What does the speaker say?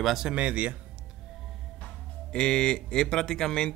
Base media es prácticamente.